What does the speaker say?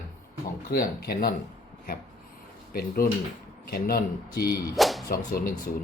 ของเครื่อง Canon ครับ เป็นรุ่น Canon G 2010